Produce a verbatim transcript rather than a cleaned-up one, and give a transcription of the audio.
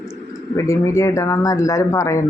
Wedding video ഇടണമെന്ന് എല്ലാവരും പറയുന്നു.